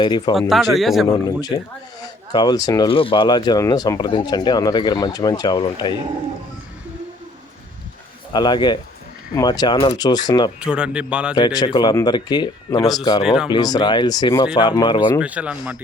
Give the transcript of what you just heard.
Dairy farm నుంచి, పుంగనూరు నుంచి. కావాల్సిన వాళ్ళు బాలాజీ అన్నను సంప్రదించండి. అన్న దగ్గర మంచి మంచి ఆవులు ఉంటాయి. అలాగే మా ఛానల్ చూస్తున్న చూడండి, బాలాజీ ప్రేక్షకులందరికీ నమస్కారం. Please Rayalaseema farmer one special అన్నమాట.